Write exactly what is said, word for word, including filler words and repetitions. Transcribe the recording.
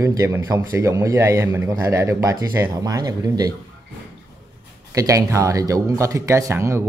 Chú anh chị mình không sử dụng ở dưới đây thì mình có thể để được ba chiếc xe thoải mái nha cô chú anh chị. Cái trang thờ thì chủ cũng có thiết kế sẵn rồi.